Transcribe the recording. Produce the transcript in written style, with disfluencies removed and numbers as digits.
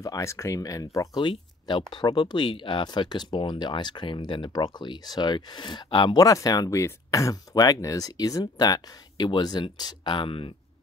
Ice cream and broccoli, they'll probably focus more on the ice cream than the broccoli. So what I found with Wagner's isn't that it wasn't